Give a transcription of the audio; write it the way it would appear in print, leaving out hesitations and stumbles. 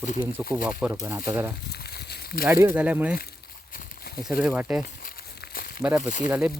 पूर्वी यांचो खूप वापर, पण आता जरा गाडीवर झाल्यामुळे हे सगळे वाटे बऱ्यापैकी झाले.